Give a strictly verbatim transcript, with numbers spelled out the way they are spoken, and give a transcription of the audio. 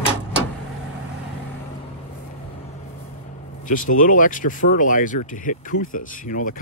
Just a little extra fertilizer to hit Kuthas. You know, the